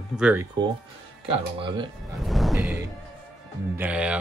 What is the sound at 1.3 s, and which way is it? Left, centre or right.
Speech, centre.